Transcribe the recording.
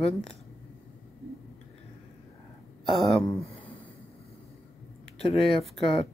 Today I've got